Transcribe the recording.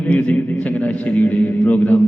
Music ചങ്ങനാശ്ശേരിയുടെ programme.